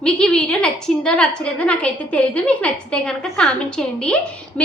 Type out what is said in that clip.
మీకు ఈ వీడియో నచ్చిందో నచ్చలేదో నాకైతే తెలియదు. మీకు నచ్చితే కనుక కామెంట్ చేయండి.